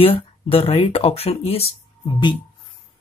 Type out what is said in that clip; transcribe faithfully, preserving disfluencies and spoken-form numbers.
Here the right option is B.